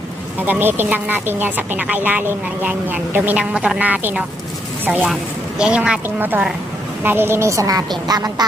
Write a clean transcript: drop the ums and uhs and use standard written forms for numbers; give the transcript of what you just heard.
Gagamitin lang natin yan sa pinakailalim. Yan, yan. Dumi ng motor natin, no. So yan. Yan yung ating motor na lilinisin natin. Tama-tama.